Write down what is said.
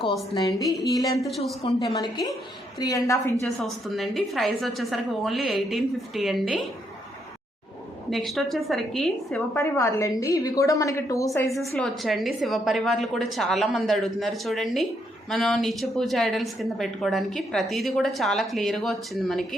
వస్తున్నాయండి. ఈ లెంత్ చూసుకుంటే మనకి 3.5 ఇంచెస్ వస్తుందండి. ప్రైస్ వచ్చేసరికి ఓన్లీ 1850 అండి. నెక్స్ట్ వచ్చేసరికి శివపరివార్లు అండి. ఇవి కూడా మనకి 2 సైజెస్లో వచ్చాయండి. శివపరివార్లు కూడా చాలా మంది అడుగుతున్నారు చూడండి. మనం నిత్య పూజ ఐడల్స్ కింద పెట్టుకోవడానికి ప్రతిదీ కూడా చాలా క్లియర్గా వచ్చింది మనకి.